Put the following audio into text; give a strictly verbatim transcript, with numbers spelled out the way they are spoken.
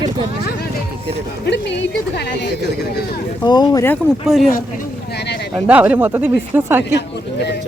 ഓ, ഒരാൾക്ക് മുപ്പത് രൂപ. എന്താ അവർ മൊത്തത്തിൽ ബിസിനസ് ആക്കി.